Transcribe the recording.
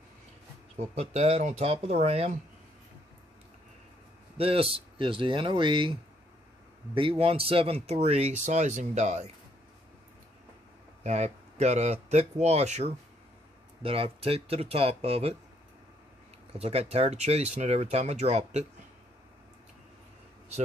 So we'll put that on top of the ram. This is the NOE B173 sizing die. Now I've got a thick washer that I've taped to the top of it because I got tired of chasing it every time I dropped it. So